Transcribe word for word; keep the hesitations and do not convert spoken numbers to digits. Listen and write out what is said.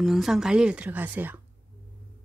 동영상 관리를 들어가세요.